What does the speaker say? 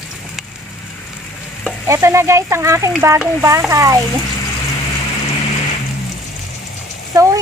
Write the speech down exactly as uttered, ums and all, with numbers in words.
Ito na guys ang aking bagong bahay. So,